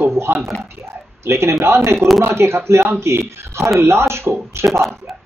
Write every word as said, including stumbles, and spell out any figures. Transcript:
को वुहान बना दिया है, लेकिन इमरान ने कोरोना के कत्लेआम की हर लाश को छिपा दिया।